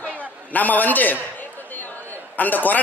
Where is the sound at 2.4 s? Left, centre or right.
Left.